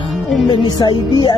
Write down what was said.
Umenisaidia.